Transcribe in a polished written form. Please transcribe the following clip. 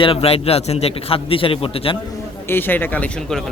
যারা ব্রাইডরা আছেন যে একটা খাদ্য শাড়ি পরতে চান, এই শাড়িটা কালেকশন করে ফেলেন।